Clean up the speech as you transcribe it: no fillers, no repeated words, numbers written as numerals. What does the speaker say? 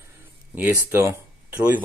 Jest to.